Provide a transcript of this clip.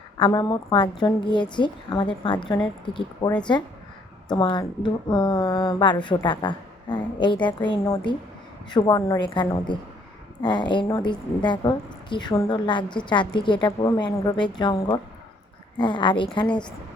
আমরা মোট পাঁচজন গিয়েছি, আমাদের পাঁচজনের টিকিট পড়েছে তোমার 1200 টাকা। হ্যাঁ, এই দেখো এই নদী, সুবর্ণরেখা নদী। হ্যাঁ, এই নদী দেখো কি সুন্দর লাগছে চারদিকে, এটা পুরো ম্যানগ্রোভের জঙ্গল। হ্যাঁ, আর এখানে।